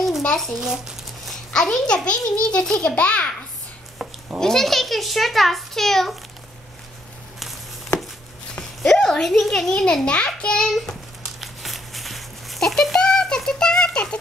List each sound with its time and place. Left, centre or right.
0.6 s speech: centre
1.5 s a child's voice: centre
3.0 s a child's voice: left
4.4 s a child's voice: centre
8.8 s a child's voice: centre
11.2 s a sound: centre
13.5 s rattle: centre